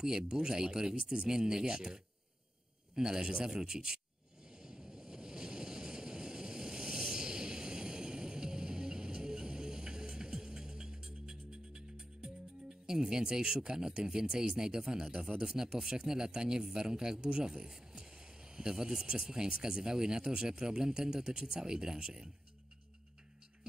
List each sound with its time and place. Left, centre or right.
0.0 s speech: right
4.5 s waves: right
12.8 s speech: right
17.9 s a sound: right
19.0 s speech: right